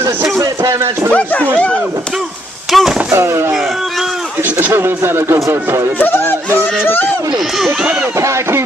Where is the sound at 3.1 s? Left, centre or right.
Right.